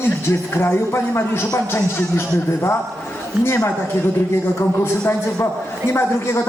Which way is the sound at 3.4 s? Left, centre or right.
Left.